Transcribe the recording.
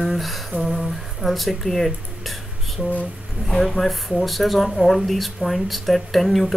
I'll say create. So here my forces on all these points, that 10 Newton.